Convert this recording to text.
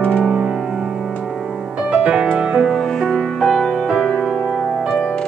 (no speech)